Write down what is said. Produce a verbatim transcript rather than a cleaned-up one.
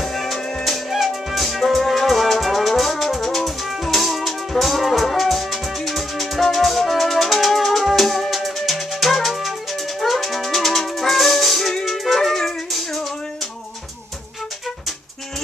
(no speech)